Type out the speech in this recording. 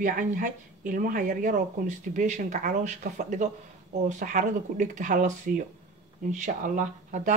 Fiican yahay ilmaha yaryar oo constipationka, caloosha ka fadhido oo saxarada ku dhegta, hala siiyo insha Allah.